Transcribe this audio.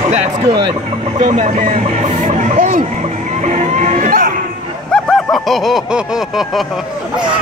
That's good. Film that, man. Oh!